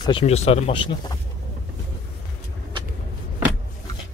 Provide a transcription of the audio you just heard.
Çəkim göstərim maşını.